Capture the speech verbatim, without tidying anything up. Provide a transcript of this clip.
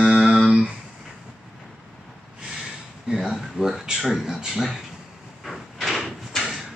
Um, yeah, that could work a treat actually.